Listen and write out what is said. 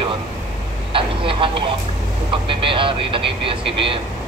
Ang hawak ng pagmamay-ari ng ABS-CBN.